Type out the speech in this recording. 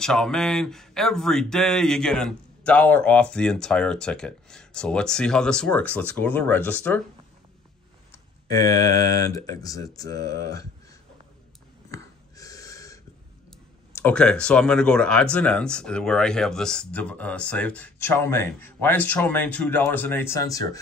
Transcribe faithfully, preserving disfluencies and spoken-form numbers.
Chow mein. Every day you get a dollar off the entire ticket. So let's see how this works. Let's go to the register and exit. Uh... Okay, so I'm gonna go to odds and ends where I have this uh, saved. Chow mein. Why is chow mein two dollars and eight cents here?